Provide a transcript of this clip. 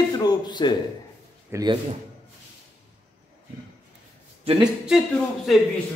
रूप से हिल गया क्या, जो निश्चित रूप से 20।